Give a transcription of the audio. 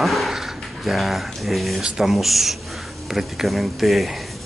Ya estamos prácticamente.